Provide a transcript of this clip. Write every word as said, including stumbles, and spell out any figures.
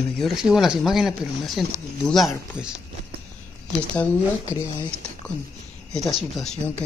Yo recibo las imágenes, pero me hacen dudar, pues. Y esta duda crea esta, con esta situación que